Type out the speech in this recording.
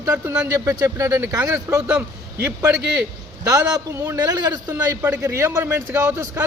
మాట్లాడుతుందని చెప్పినటువంటి కాంగ్రెస్ ప్రభుత్వం ఇప్పటికీ దాదాపు 3 నెలలు గడుస్తున్నా ఇప్పటికీ రియంబర్మెంట్స్ కావచ్చు,